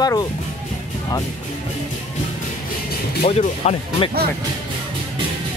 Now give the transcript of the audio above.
Baru. Aneh. Oh, julu. Aneh, mic, mic.